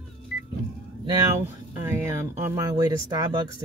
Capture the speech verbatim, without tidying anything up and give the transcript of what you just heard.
Now I am on my way to Starbucks.